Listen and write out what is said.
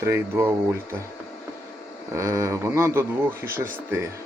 3,2 вольта. Вона до 2,6.